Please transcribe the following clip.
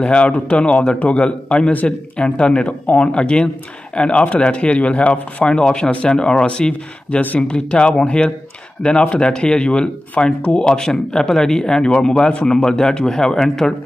Have to turn off the toggle iMessage and turn it on again. And after that, here you will have to find the option of send or receive. Just simply tap on here. Then after that, here you will find two options, Apple ID and your mobile phone number that you have entered.